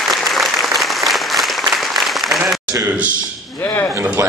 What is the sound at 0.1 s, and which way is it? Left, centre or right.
Applause, centre.